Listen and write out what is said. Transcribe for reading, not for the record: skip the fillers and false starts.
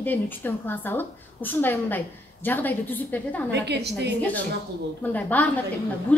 Үчтөн класс алып, ушундай мындай жагдайды түзүп берди да Анара. Бекер иштегенге да макул болду. Мындай баарына тең мына.